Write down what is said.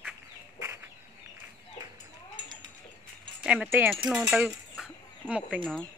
តែមកទេអាធ្នូទៅមុខតិចមក។